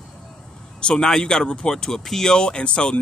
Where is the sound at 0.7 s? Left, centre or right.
Centre.